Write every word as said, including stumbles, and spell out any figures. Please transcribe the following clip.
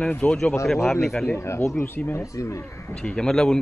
दो जो बकरे बाहर निकाले वो भी उसी में है। उसी में। ठीक है, मतलब उन।